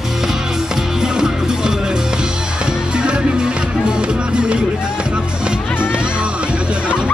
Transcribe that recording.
เที่ยวหักกับทุกคนเลย ที่ได้เพลงนี้นะครับขอบคุณมากที่วันนี้อยู่ด้วยกันนะครับ ก็เดี๋ยวเจอกันรอบ